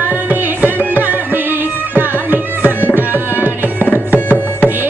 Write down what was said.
தானே தந்தானே தானே தந்தானே.